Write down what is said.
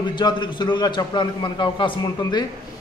విద్యార్థులకు సులువుగా చెప్పడానికి మనకు అవకాశం ఉంటుంది.